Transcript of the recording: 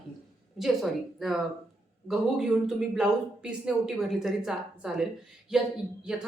म्हणजे सॉरी, गहू घेऊन तुम्ही ब्लाऊज पीसने ओटी भरली तरी चालेल. यथा.